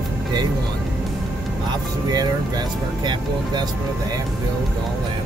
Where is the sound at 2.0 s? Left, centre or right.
Centre.